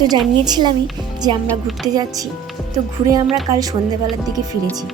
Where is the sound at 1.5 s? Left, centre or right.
Centre.